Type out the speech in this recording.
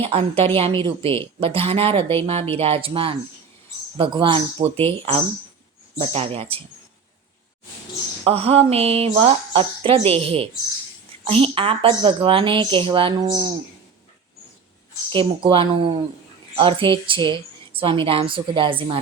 અંતર્યામી રૂપે બધાના હૃદયમાં બિરાજમાન ભગવાન પોતે આમ બતાવ્યા છે. અહમેવ અત્ર દેહે, અહીં આ પદ ભગવાને કહેવાનું કે મૂકવાનું અર્થ એ જ છે સ્વામી રામસુખદાસજી મહારાજ.